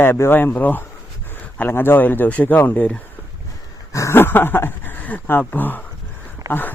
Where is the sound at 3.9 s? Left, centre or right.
Left.